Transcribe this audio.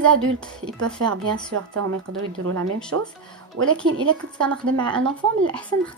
Adultes, ils peuvent faire bien sûr, حتى هما يقدروا يديروا la même chose، ولكن الا كنت كنخدم مع un enfant من الأحسن.